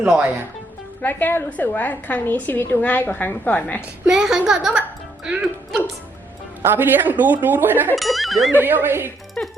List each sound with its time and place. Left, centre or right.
0.0 s a woman's voice: centre
1.0 s a woman's voice: left
4.0 s a woman's voice: centre
6.6 s speech: right
7.9 s speech: centre
8.5 s speech: right
9.4 s speech: centre